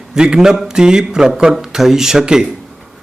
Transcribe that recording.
વિજ્ઞપ્તિ પ્રકટ થઈ શકે.